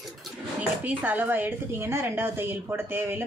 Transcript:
நீங்கள் பீஸ் அளவாக எடுத்துட்டிங்கன்னா ரெண்டாவது தையல் போட தேவையில்லை.